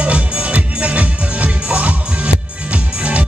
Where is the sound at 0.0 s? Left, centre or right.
Right.